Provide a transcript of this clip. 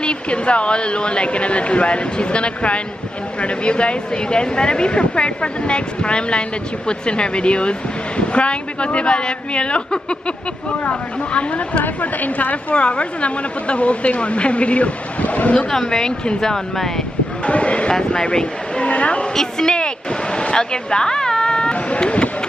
Leave Kinza all alone like in a little while, and she's gonna cry in front of you guys, so you guys better be prepared for the next timeline that she puts in her videos. Crying because Hiba left me alone. 4 hours. No, I'm gonna cry for the entire 4 hours and I'm gonna put the whole thing on my video. Look, I'm wearing Kinza on my as my ring. You know? It's snake. Okay, bye.